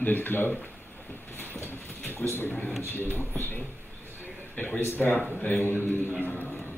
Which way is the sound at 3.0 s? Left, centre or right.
Left.